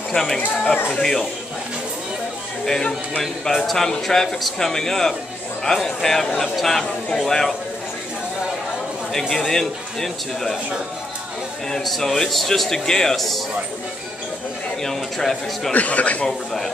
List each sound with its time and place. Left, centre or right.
0.1 s speech: centre
2.6 s a man's voice: centre
9.3 s speech: centre
11.8 s a man's voice: centre
14.8 s speech: centre
15.7 s speech: left
16.3 s a man's voice: centre